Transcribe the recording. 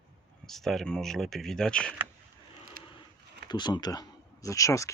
Starym może lepiej widać. Tu są te zatrzaski.